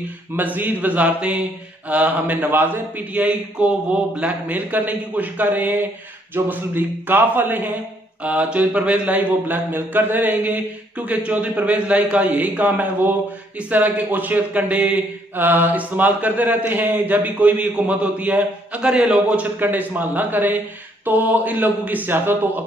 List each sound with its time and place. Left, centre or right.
0.4 s a man's voice: right; by 19.3 s centre
19.3 s a man's voice: right